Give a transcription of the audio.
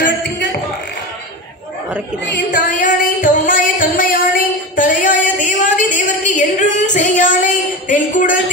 திங்கள் தாயானை தவமாய தன்மையானை தலையாய தேவாதி தேவர்க்கு என்றும் செய்யானை தென்கூடல்.